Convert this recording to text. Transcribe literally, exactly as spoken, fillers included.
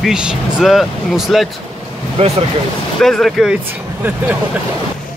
Фиш за нослето. Без ръкавици. Без ръкавици.